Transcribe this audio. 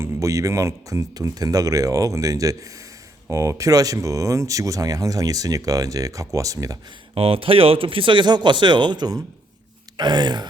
뭐 200만 원 돈 된다 그래요. 근데 이제 필요하신 분 지구상에 항상 있으니까 이제 갖고 왔습니다. 타이어 좀 비싸게 사갖고 왔어요. 좀. 에휴.